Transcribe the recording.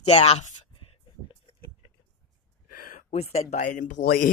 Staff was said by an employee.